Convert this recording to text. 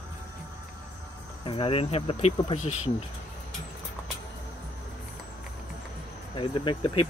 And I didn't have the paper positioned. I had to make the paper.